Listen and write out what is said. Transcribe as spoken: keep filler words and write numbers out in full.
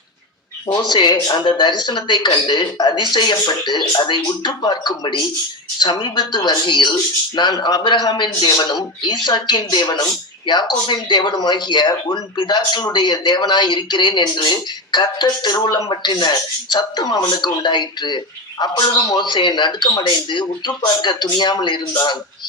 மோசே அந்த தரிசனத்தைக் கண்டு அதிசயப்பட்டு அதை உற்று பார்க்கும்படி சமீபித்து வருகையில், நான் ஆபிரகாமின் தேவனும் ஈசாக்கின் தேவனும் யாக்கோபின் தேவனுமாகிய உன் பிதாக்களுடைய தேவனாய் இருக்கிறேன் என்று கர்த்தர் திருவுளம் பற்றின சத்தம் அவனுக்கு உண்டாயிற்று. அப்பொழுது மோசே நடுக்கமடைந்து உற்று பார்க்க துணியாமல் இருந்தான்.